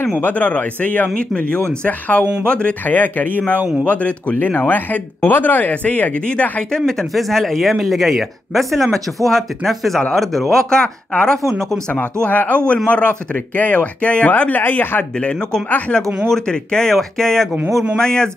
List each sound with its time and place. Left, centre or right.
0.2 s speech: left
6.7 s speech: centre
12.3 s speech: left
15.1 s speech: centre